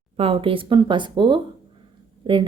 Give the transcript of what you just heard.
పావు tea spoon పసుపు, 2